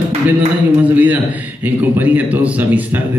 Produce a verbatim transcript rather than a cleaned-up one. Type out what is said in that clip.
Cumpliendo un año más de vida en compañía de todas sus amistades.